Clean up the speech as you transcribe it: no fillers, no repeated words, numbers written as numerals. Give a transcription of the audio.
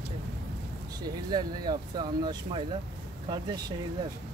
Şehirlerle yaptığı anlaşmayla kardeş şehirler.